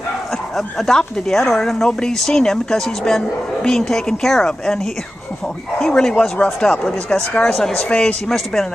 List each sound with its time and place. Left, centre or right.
0.6 s speech: centre
5.8 s speech: centre
7.5 s speech: centre
7.9 s speech: centre